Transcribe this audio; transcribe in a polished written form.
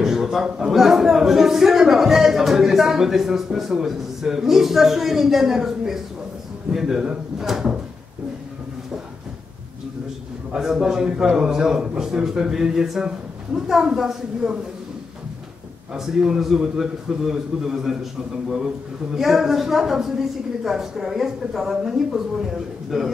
Так? А ви десь, Що людям виділяється а ви десь розписувалися за це? Ні за що я ніде не розписувалася. Ніде, так? Да. А Світлана Михайловна, взяла, просто в штабі є центр, Ну там, да, сиділа внизу. А сиділа внизу, ви туди підходили, откуда ви знаєте, що вона там була? Ви приходили в центр? Я зайшла, там сидить секретар з краю, я спитала, мені позвонили. Да.